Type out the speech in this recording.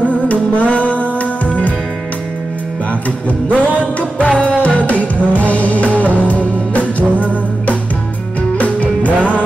Naman? Bakit ganon kapag ikaw ay nandyan? Wala.